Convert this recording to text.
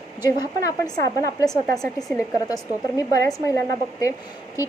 जेव्हा पण आपण साबण आपल्या स्वतःसाठी सिलेक्ट करत असतो, तर मी बऱ्याच महिलांना बघते की.